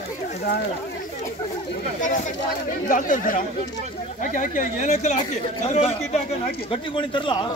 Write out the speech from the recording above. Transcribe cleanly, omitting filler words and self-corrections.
ಹಾಕಿ ಹಾಕಿ, ಏನಾಗ್ತಲ್ಲ ಹಾಕಿ, ಹಾಕಿ, ಗಟ್ಟಿ ಗೋಣಿ ತರಲ್ಲ.